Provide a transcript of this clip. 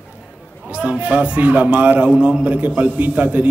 Es tan fácil amar a un hombre que palpita.